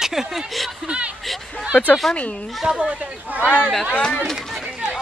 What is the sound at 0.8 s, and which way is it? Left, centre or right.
Speech, right.